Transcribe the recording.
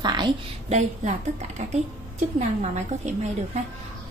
Phải. Đây là tất cả các cái chức năng mà máy có thể may được ha.